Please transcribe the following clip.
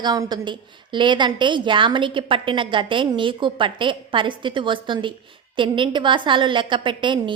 ఉంటుంది. లేదంటే యామినికి పట్టిన గతే నీకు పట్టే పరిస్థితి వస్తుంది. తిన్నింటి వాసాలు లెక్క పెట్టే నీ.